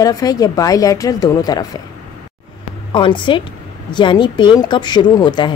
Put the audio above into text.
तरफ है या बायलैटरल दोनों तरफ है। ऑनसेट यानी पेन कब शुरू होता है।